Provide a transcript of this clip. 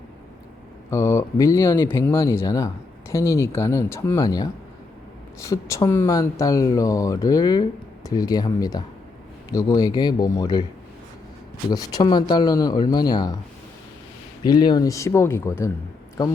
Million이 100만이잖아. 10이니까는 1000만이야. 수천만 달러를 들게 합니다. 누구에게 뭐뭐를. 이거 수천만 달러는 얼마냐? Billion이 10억이거든. 그러니까.